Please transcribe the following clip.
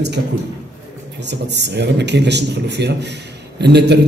ككل. الحسابات الصغيرة ما كاين لاش ندخلوا فيها، لأن.